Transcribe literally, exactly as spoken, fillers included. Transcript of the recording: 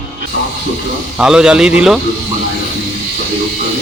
আলো জ্বালিয়ে দিল।